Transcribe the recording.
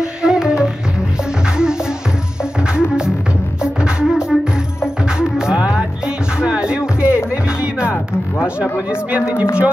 Отлично! Лил Кейт, Эвелина. Ваши аплодисменты, девчонки.